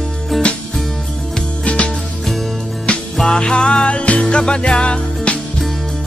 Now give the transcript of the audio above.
Mahal ka ba niya?